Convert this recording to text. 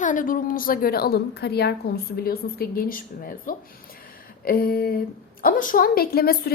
Kendi durumunuza göre alın. Kariyer konusu biliyorsunuz ki geniş bir mevzu. Ama şu an bekleme süreci.